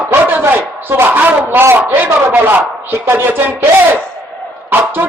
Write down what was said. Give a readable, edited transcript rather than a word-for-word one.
ঘটে যায় সুবহানাল্লাহ এইভাবে বলা শিক্ষা দিয়েছেন কে? আশ্চর্য।